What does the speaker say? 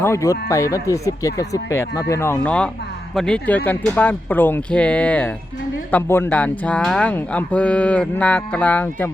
เฮาหยุดไปวันที่ 17 กับ 18เนาะพี่น้องเนาะวันนี้เจอกันที่บ้านโปร่งแค ตำบลด่านช้างอำเภอนากลางจัง